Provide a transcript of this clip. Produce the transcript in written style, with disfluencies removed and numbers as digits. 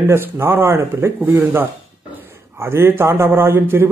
NS Narayana Pillai குடியிருந்தார். அதே தாண்டவராயன் தெருவில்.